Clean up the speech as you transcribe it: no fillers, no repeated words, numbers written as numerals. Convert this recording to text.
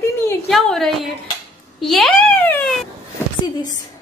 नहीं है, क्या हो रहा है ये? See this.